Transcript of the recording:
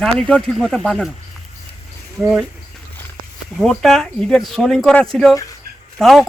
নালিটাও ঠিক মতো বাঁধানো। তো রোডটা ইটের সোলিং করা ছিল, তাও।